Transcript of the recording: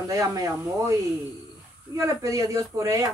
Cuando ella me llamó y yo le pedí a Dios por ella.